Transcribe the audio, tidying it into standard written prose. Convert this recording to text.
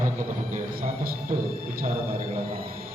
ಆರೋಗ್ಯದ ಬಗ್ಗೆ ಸಾಕಷ್ಟು ವಿಚಾರಧಾರೆಗಳನ್ನು.